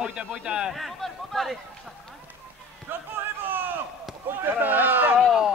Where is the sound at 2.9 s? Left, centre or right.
Right.